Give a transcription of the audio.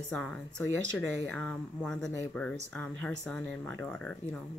On. So yesterday, one of the neighbors, her son and my daughter, you know,